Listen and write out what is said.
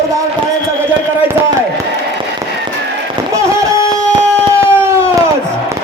जोरदार टाळ्यांचा गजर करायचा आहे. महाराज.